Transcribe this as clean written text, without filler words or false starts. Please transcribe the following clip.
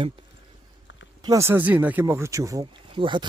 بلاصة زينة كما راكم تشوفوا الواحد.